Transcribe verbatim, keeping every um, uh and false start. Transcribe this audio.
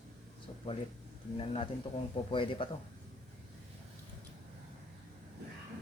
So palit, tingnan natin to kung pupwede pa to.